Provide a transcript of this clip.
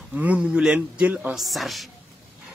Mënuñu leen jël en charge.